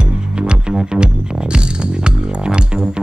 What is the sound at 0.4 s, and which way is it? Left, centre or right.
Music, right.